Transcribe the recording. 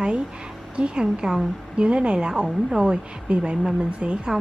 Thấy chiếc khăn tròn như thế này là ổn rồi, vì vậy mà mình sẽ không.